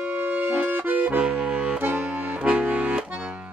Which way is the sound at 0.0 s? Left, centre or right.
Right.